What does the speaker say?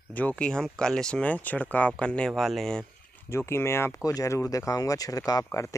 जो कि हम कल इसमें छिड़काव करने वाले हैं, जो कि मैं आपको ज़रूर दिखाऊंगा छिड़काव करते।